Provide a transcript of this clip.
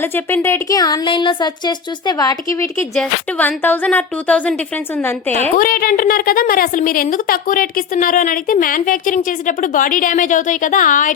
చెప్పిన రేట్ కి ఆన్లైన్ లో సెర్చ్ చేసి చూస్తే వాటికి వీటికి just 1000 are 2000 difference ఉంది అంతే. తక్కువ రేట్ అంటున్నారు కదా, మరి అసలు మీరు ఎందుకు తక్కువ రేట్ కి ఇస్తున్నారు అని అడిగితే మ్యానుఫ్యాక్చరింగ్ చేసేటప్పుడు బాడీ డ్యామేజ్ అవుతాయి కదా, ఆ.